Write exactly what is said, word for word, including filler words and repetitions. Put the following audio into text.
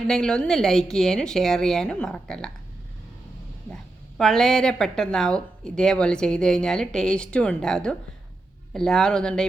ഉണ്ടെങ്കിൽ ഒന്ന് ലൈക്ക് ചെയ്യാനും ഷെയർ ചെയ്യാനും മറക്കല്ല. വളരെ പെട്ടെന്നാവും ഇതേപോലെ ചെയ്ത് കഴിഞ്ഞാൽ, ടേസ്റ്റും ഉണ്ടാകും. എല്ലാവരും ഒന്നുണ്ടെങ്കിൽ.